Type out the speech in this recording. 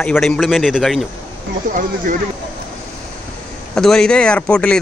ഇവിടെ ഇംപ്ലിമെൻറ്റ് ചെയ്ത് കഴിഞ്ഞു. അതുപോലെ ഇതേ എയർപോർട്ടിൽ.